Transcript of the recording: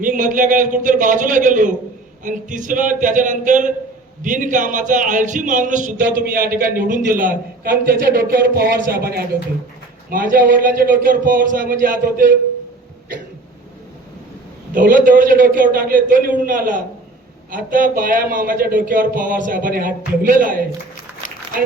मी मधल्या काळात कुठेतरी बाजूला गेलो आणि तिसरा त्याच्यानंतर बिनकामाचा आळशी माणूस सुद्धा तुम्ही या ठिकाणी निवडून दिला, कारण त्याच्या डोक्यावर पवार साहेबांनी हात होते. माझ्या वडिलांच्या डोक्यावर पवार साहेबांचे हात होते, दौलत दौडच्या डोक्यावर टाकले, तो निवडून आला. आता बाया मामाच्या डोक्यावर पवार साहेबांनी हात ठेवलेला आहे. आणि